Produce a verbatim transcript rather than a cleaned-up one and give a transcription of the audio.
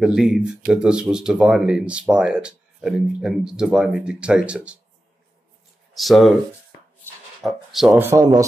Believe that this was divinely inspired and, and divinely dictated. So, uh, so I found myself.